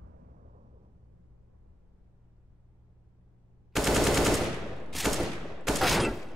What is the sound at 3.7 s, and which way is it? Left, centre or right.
Machine gun, centre.